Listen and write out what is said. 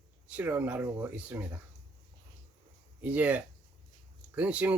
실어 나르고 있습니다. 이제 근심.